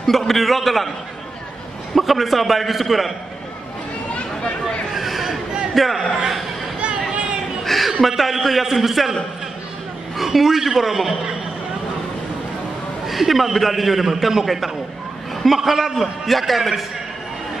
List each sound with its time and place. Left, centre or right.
0.3 s a man's voice: centre
2.0 s a man's voice: centre
4.1 s a sound: left
4.9 s a sound: centre
5.8 s a man's voice: centre
7.6 s chuckle: centre
8.1 s a man's voice: centre
10.1 s a man's voice: centre
13.0 s a man's voice: centre